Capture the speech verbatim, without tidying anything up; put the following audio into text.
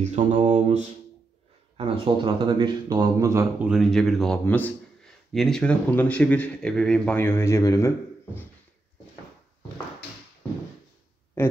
Hilton lavabomuz. Hemen sol tarafta da bir dolabımız var. Uzun ince bir dolabımız. Geniş ve de kullanışlı bir ebeveyn banyo ve C bölümü. Evet.